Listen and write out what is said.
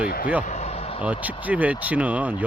있고요. 측지 배치는.